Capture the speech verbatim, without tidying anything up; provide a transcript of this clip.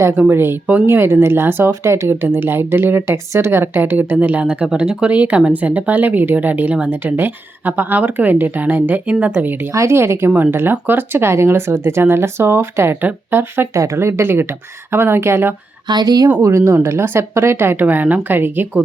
ഉണ്ടാക്കുമ്പോഴേ പൊങ്ങി വരുന്നില്ല, സോഫ്റ്റായിട്ട് കിട്ടുന്നില്ല, ഇഡ്ഡലിയുടെ ടെക്സ്ചർ കറക്റ്റായിട്ട് കിട്ടുന്നില്ല എന്നൊക്കെ പറഞ്ഞ് കുറേ കമൻസ് എന്റെ പല വീഡിയോയുടെ അടിയിലും വന്നിട്ടുണ്ട്. അപ്പോൾ അവർക്ക് വേണ്ടിയിട്ടാണ് എന്റെ ഇന്നത്തെ വീഡിയോ. അരി അരയ്ക്കുമ്പോൾ ഉണ്ടല്ലോ കുറച്ച് കാര്യങ്ങൾ ശ്രദ്ധിച്ചാൽ നല്ല സോഫ്റ്റായിട്ട് പെർഫെക്റ്റ് ആയിട്ടുള്ള ഇഡ്ഡലി കിട്ടും. അപ്പോൾ നോക്കിയാലോ, അരിയും ഉഴുന്നും ഉണ്ടല്ലോ സെപ്പറേറ്റ് ആയിട്ട് വേണം കഴുകി.